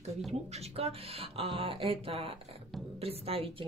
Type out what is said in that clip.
Ведьмушечка, это представитель.